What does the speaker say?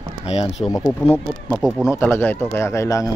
Ayan, so mapupuno talaga ito, kaya kailangan.